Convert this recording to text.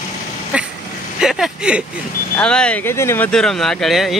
હા ભાઈ, કઈ ને મધુરમ આગળ.